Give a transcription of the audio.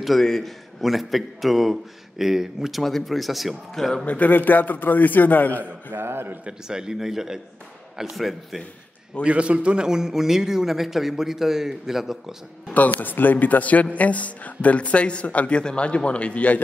De un espectro mucho más de improvisación. Claro, meter el teatro tradicional. Claro, el teatro isabelino ahí al frente. Y resultó un híbrido, una mezcla bien bonita de las dos cosas. Entonces, la invitación es del 6 al 10 de mayo. Bueno, hoy día ya.